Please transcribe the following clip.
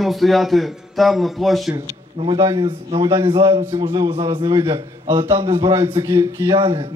Стояти там на площі, на Майдані Незалежності, можливо, зараз не вийде, але там, де збираються кияни.